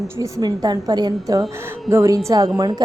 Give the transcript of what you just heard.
25 मिनिटांपर्यंत गौरींचं आगमन.